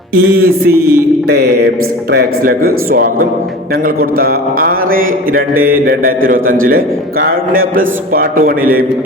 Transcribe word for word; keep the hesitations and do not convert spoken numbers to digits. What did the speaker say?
Easy tapes ട്രാക്സിലേക്ക് സ്വാഗതം. ഞങ്ങൾ കൊടുത്ത ആറ് രണ്ട് രണ്ടായിരത്തി ഇരുപത്തി അഞ്ചിലെ കാരുണ്യ പ്ലസ് പാർട്ട് വണ്ണിലെയും.